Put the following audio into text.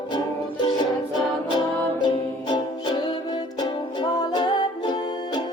Módl się za nami. Przybytku chwalebny.